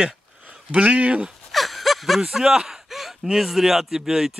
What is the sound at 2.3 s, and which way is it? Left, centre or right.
Speech, centre.